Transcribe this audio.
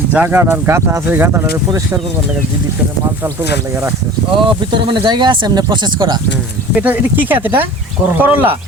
জায়গাটার গাতা আছে, গাতাটা পরিষ্কার করবার লাগে, ভিতরে মাল টাল তুলবার লাগে রাখছে। ও, ভিতরে মানে জায়গা আছে এমনি প্রসেস করা। এটা এটা কি খেত? এটা করলা।